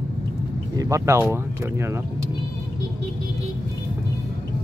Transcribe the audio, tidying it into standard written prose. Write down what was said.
Khi bắt đầu kiểu như là nó cũng.